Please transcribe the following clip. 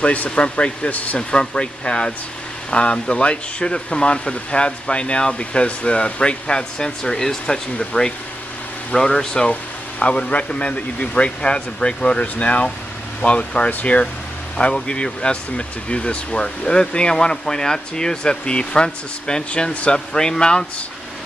Place the front brake discs and front brake pads. The light should have come on for the pads by now because the brake pad sensor is touching the brake rotor, so I would recommend that you do brake pads and brake rotors now while the car is here. I will give you an estimate to do this work. The other thing I want to point out to you is that the front suspension subframe mounts